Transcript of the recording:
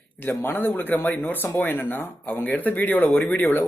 இதுல மனதை உழுக்கிற மாதிரி இன்னொரு சம்பவம் என்னன்னா, அவங்க எடுத்த வீடியோல ஒரு வீடியோல